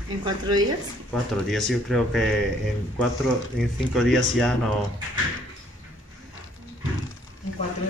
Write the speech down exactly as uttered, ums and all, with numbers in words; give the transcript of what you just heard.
¿En cuatro días? Cuatro días, yo creo que en cuatro, en cinco días ya no. En cuatro.